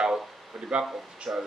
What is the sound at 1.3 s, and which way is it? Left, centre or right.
Speech, right.